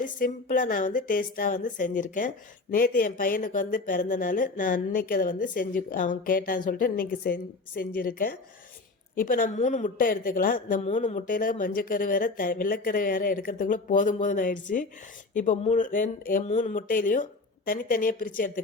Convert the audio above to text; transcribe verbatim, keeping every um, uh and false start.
சிம்பிளாக நான் வந்து டேஸ்ட்டாக வந்து செஞ்சுருக்கேன். நேற்று என் பையனுக்கு வந்து பிறந்த நாள். நான் அன்னைக்கு அதை வந்து செஞ்சு அவன் கேட்டான்னு சொல்லிட்டு இன்றைக்கி செஞ் செஞ்சுருக்கேன். இப்போ நான் மூணு முட்டை எடுத்துக்கலாம். இந்த மூணு முட்டையில் மஞ்சக்கரு வேறு த வெள்ளைக்கரு வேறு எடுக்கிறதுக்குள்ளே போதும் போதும்னு ஆயிடுச்சு. இப்போ மூணு ரெண்டு மூணு முட்டையிலையும் தனித்தனியாக பிரித்து எடுத்து.